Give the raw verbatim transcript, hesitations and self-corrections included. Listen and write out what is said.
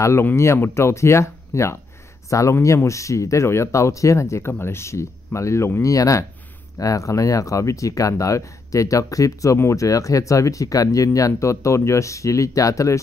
ลงเงียหมดเจ้าเทียอย่าสาลงเงียหมดสีได้rồi tàuเทียนั่นเจก็มาเลยสีมาเลยลงเงียนะ อ่าเขาเนี่ยเขาวิธีการเด้อเจจะคลิปตัวมูจะแค่ใจวิธีการยืนยันตัวตนยสีลิจาทะเล。